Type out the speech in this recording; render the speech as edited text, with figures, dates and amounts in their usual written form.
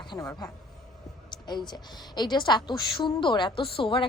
দেখেন এবার ভাই, এই যে এই ড্রেসটা এত সুন্দর, এত সোভার।